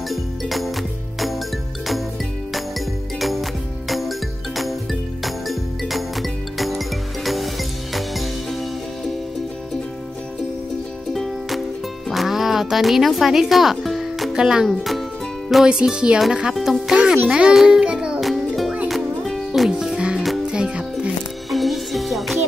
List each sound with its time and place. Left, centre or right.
0.1 s music: centre
3.2 s music: centre
5.2 s music: centre
7.9 s music: centre
12.1 s music: centre
14.3 s speech: centre
14.7 s speech: centre
15.6 s speech: centre
16.5 s speech: centre
16.9 s a child's voice: centre
18.2 s music: centre
20.0 s music: centre
21.5 s music: centre